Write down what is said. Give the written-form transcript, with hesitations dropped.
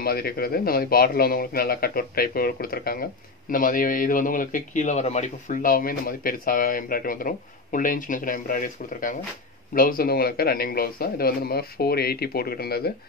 மாதிரி இருக்கிறது. இந்த மாதிரி பார்டரில் வந்து உங்களுக்கு நல்லா cut work type கொடுத்துருக்காங்க. இந்த மாதிரி இது வந்து உங்களுக்கு கீழே வர மடிப்பு ஃபுல்லாகவுமே இந்த மாதிரி பெருசாக எம்ப்ராய்டரி வந்துடும். உள்ளேயும் சின்ன சின்ன எம்ப்ராய்டரிஸ் கொடுத்துருக்காங்க. ப்ளவுஸ் வந்து உங்களுக்கு ரன்னிங் ப்ளவுஸ் தான். இது வந்து நம்ம 480 போட்டுக்கிட்டு இருந்தது.